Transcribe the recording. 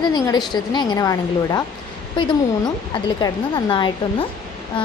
ഇത് നിങ്ങളുടെ ഇഷ്ടത്തിന് എങ്ങനെ വേണമെങ്കിലും ഇടാം. അപ്പോൾ ഇത് മൂന്നും അതിൽ കിടന്ന് നന്നായിട്ടൊന്ന്